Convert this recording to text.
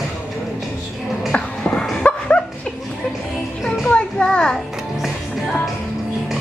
Drink like that.